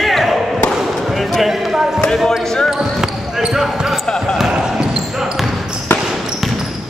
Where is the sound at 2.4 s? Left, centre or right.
Centre.